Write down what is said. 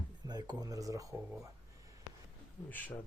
на яку вони розраховували. І ще.